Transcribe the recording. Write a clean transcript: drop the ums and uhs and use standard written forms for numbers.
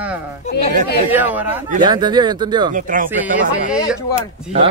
¿Ya entendió? ¿Ya entendió? No trajo sí, sí.